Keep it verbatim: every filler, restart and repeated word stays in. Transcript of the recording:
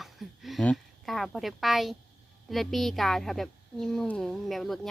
หืม กะบ่ได้ไปแต่ละปีกะถ้าแบบมีหมู่แบบรถ